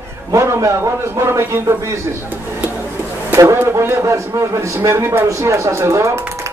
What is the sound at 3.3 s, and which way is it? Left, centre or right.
A man's voice, right.